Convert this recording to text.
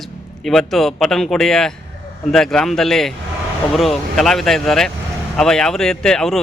ಇವತ್ತು ಪಟ್ಟಣಕುಡಿಯ ಒಂದು ಗ್ರಾಮದಲ್ಲಿ ಒಬ್ಬರು ಕಲಾವಿದ ಇದ್ದಾರೆ. ಯಾವ ರೀತಿ ಅವರು.